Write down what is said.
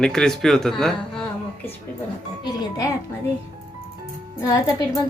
आणि क्रिस्पी होतात ना? हा, मग क्रिस्पी बनवतात. पीठ घेते आतमध्ये, गव्हाचं पीठ पण.